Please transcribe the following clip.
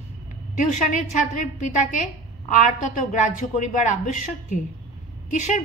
টিউশনির ছাত্রের পিতাকে আর তত গ্রাহ্য করিবার আবশ্যক কি? কিসের?